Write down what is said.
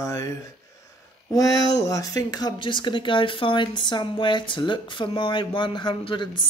Well, I think I'm just going to go find somewhere to look for my 100.